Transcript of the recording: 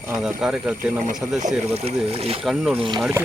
ಕಾರ್ಯಕರ್ತೆ ನಮ್ಮ ಸದಸ್ಯರು ಬರ್ತದೆ ಈ ಕಂಡೋನು ನಡಿಪಿ.